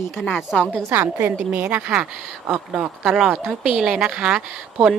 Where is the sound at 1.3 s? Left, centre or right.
Right.